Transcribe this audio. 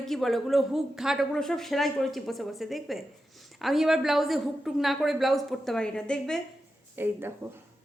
কি বলে ওগুলো, হুক ঘাট ওগুলো সব সেলাই করেছি বসে বসে, দেখবে। আমি এবার ব্লাউজে হুক টুক না করে ব্লাউজ পরতে পারি না, দেখবে। এই দেখো।